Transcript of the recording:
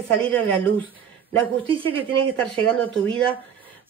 Salir a la luz. La justicia que tiene que estar llegando a tu vida.